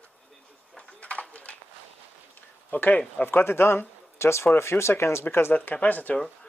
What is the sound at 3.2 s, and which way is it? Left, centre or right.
Speech, left.